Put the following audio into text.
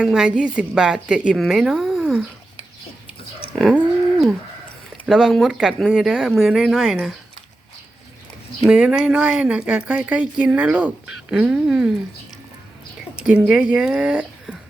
มา20 บาทจะอิ่มไหมเนาะ ระวังมดกัดมือเด้อมือน้อยๆนะ มือน้อยๆนะก็ค่อยๆกินนะลูก กินเยอะๆ